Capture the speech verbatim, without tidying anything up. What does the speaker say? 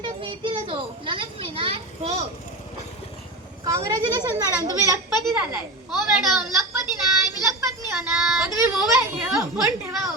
मिळतीलच हो. लगेच मिळणार? हो. कॉंग्रॅच्युलेशन मॅडम, तुम्ही लखपती झालाय. हो मॅडम, लखपती नाही, मी लखपती होणार. मग तुम्ही मोबाईल ठेवा, फोन ठेवा.